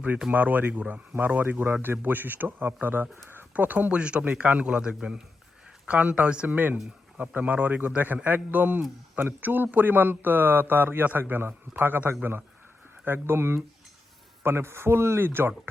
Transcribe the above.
Breed Marwari ঘোড়া। মারোয়ারি ঘোড়ার যে বৈশিষ্ট্য, আপনারা প্রথম বৈশিষ্ট্য আপনি কানগুলা দেখবেন। কানটা হচ্ছে মেন। আপনার মারোয়ারি ঘোড়া দেখেন একদম মানে চুল পরিমাণ তার ইয়া থাকবে না, ফাঁকা থাকবে না, একদম মানে ফুললি জট।